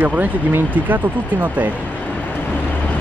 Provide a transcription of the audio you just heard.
Ho praticamente dimenticato tutto in hotel.